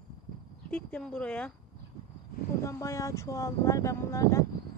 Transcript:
Diktim buraya. Buradan bayağı çoğaldılar. Ben bunlardan